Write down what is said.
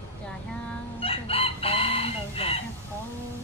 Chả ha, bao đầu giả ha, bao.